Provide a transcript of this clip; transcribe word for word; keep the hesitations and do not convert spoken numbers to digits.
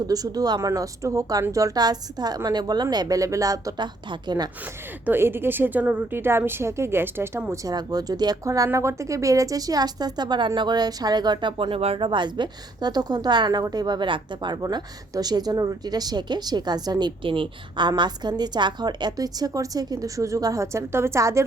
শুধু শুধু আমার নষ্ট হোক, কারণ জলটা আজ মানে বললাম না অ্যাভেলেবেল এতটা থাকে না। তো এদিকে সেজন্য রুটিটা আমি সেকে গ্যাস ট্যাসটা মুছে রাখবো। যদি এখন রান্নাঘর থেকে বেরিয়েছে সে আস্তে আস্তে আবার রান্নাঘরে সাড়ে এগারোটা পনেরো বারোটা বাজবে, ততক্ষণ তো আর রান্নাঘরটা এইভাবে রাখতে পারবো না। তো সেই জন্য রুটিটা সেকে সেই কাজটা নিপটে নিই। আর মাঝখান দিয়ে চা খাওয়ার এত ইচ্ছে করছে কিন্তু সুযোগ আর হচ্ছে না। তবে চা দিয়ে।